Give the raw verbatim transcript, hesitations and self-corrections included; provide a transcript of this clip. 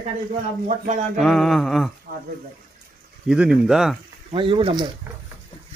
ಹಾಂ ಹಾಂ ಹಾಂ ಇದು ನಿಮ್ದಾ? ಇವು ನಮ್ಮ.